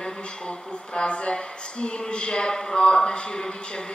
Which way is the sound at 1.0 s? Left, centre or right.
Left.